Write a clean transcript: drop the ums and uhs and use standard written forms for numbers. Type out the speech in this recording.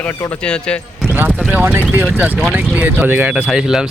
টোটো change হচ্ছে। রাস্তাতে অনেক বিয়ে হচ্ছে আজকে, অনেক বিয়ে। যে গাড়িটা সাজিয়েছিলাম।